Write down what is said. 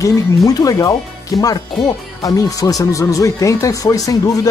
Game muito legal, que marcou a minha infância nos anos 80 e foi, sem dúvida,